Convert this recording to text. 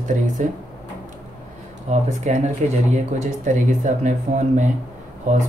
तरीके से आप स्कैनर के ज़रिए कुछ इस तरीके से अपने फ़ोन में।